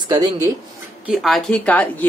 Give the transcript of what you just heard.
करेंगे कि आखिरकार ये।